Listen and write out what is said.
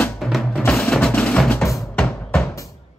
(no speech)